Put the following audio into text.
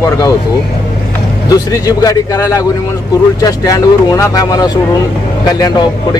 पोरगा होतो. दुसरी जीप गाडी करायला लागून म्हणून कुरुलच्या स्टँडवर उन्हात आम्हाला सोडून कल्याणराव पुढे.